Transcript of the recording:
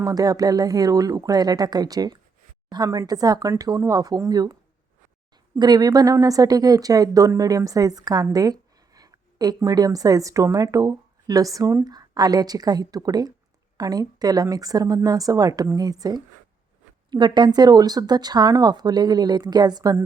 मध्ये आपल्याला हे रोल उकळायला टाकायचे. 10 मिनटं झाकण ठेवून वाफवून घेऊ. ग्रेव्ही बनवण्यासाठी घ्यायचे आहेत 2 मीडियम साईज कांदे, 1 medium size tomato, लसूण, आल्याचे काही तुकडे आणि त्याला मिक्सरमधनं असं वाटून घ्यायचं आहे. गट्ट्यांचे रोलसुद्धा छान वाफवले गेलेले आहेत. गॅस बंद.